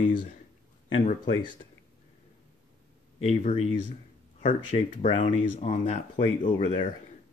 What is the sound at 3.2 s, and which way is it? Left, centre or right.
Speech, left.